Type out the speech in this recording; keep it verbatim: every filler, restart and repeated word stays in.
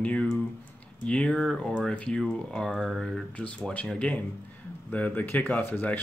New year or if you are just watching a game. The the kickoff is actually.